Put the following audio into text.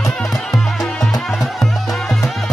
(no speech)